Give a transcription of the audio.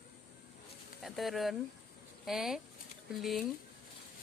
Gak turun. Beling.